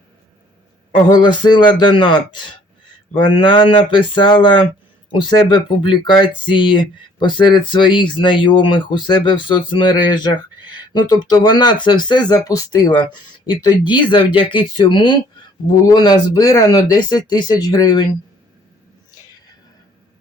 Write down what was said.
оголосила донат. Вона написала у себе публікації посеред своїх знайомих, у себе в соцмережах. Ну, тобто вона це все запустила. І тоді, завдяки цьому, було назбирано 10 тисяч гривень.